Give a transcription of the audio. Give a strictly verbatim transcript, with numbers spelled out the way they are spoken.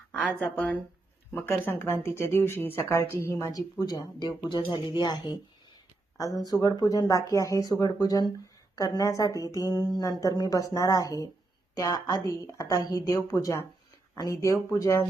आज आपण मकर संक्रांतीच्या दिवशी सकाळची ही माझी पूजा, देवपूजा झालेली आहे. अजून सुगडपूजन बाकी आहे. सुगडपूजन करण्यासाठी तीन नंतर मी बसणार आहे. त्याआधी आता ही देवपूजा आणि देवपूजा.